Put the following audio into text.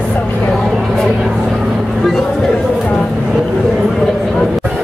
So cute.